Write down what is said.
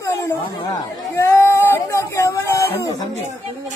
ఏం నాకు ఇవ్వలేదు.